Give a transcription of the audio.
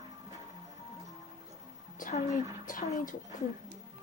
창이 좋군.